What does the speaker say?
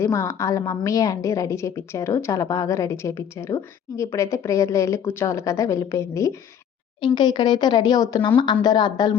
వాళ్ళ మమ్మీయే అండి రెడీ చేపించారు, చాలా బాగా రెడీ చేపించారు. ఇంక ఇప్పుడైతే ప్రేయర్లో వెళ్ళి కూర్చోవాలి కదా, వెళ్ళిపోయింది. ఇంకా ఇక్కడైతే రెడీ అవుతున్నాము. అందరూ అద్దాలు.